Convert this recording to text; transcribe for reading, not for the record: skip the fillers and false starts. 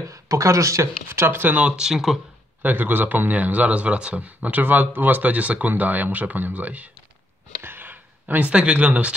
Pokażesz się w czapce na odcinku? Tak, tylko zapomniałem, zaraz wracam. Znaczy u was to będzie sekunda, a ja muszę po nią zajść. A więc tak wyglądam z